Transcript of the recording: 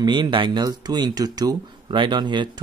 Main diagonal 2 into 2, write down here.